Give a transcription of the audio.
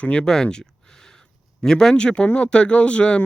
Nie będzie. Nie będzie pomimo tego, że